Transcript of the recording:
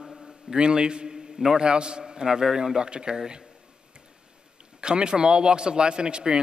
Greenleaf, Nordhaus, and our very own Dr. Carey. Coming from all walks of life and experience,